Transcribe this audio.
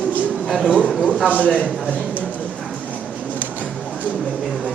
อ่ะหนูหนูทำไปเลย ขึ้นไปเป็นเลย